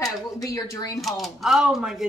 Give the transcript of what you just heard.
What would be your dream home? Oh my goodness.